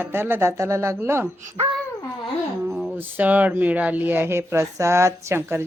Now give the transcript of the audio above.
दाताला लागलं. उसळ मिळाली आहे, प्रसाद शंकर.